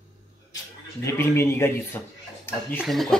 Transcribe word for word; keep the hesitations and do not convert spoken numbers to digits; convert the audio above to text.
Для пельменей годится. Отличная мука.